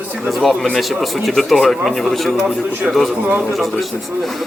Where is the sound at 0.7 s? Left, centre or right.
Centre.